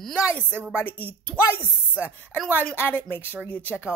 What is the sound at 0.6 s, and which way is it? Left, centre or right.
Speech, right.